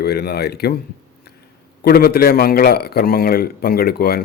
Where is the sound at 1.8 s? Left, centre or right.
Left.